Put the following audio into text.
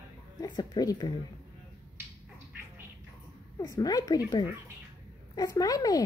That's a pretty bird. That's my pretty bird. That's my man.